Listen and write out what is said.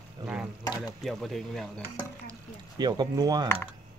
นั่น มาแล้ว เปรี้ยวบ่ถึงแล้วนะ เปรี้ยวกับนัว